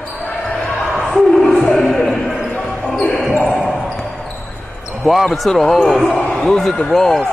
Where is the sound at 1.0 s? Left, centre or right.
Centre.